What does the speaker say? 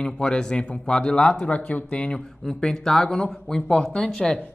Por exemplo, um quadrilátero, aqui eu tenho um pentágono. O importante é